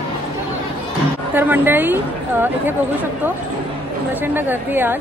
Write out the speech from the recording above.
तर मंडळी, इथे बघू शकतो प्रचंड गर्दी आहे आज.